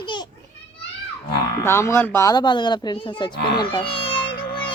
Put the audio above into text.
దాముగాని బాధ బాధ గల ఫ్రెండ్స్, అది చచ్చిపోయిందంట.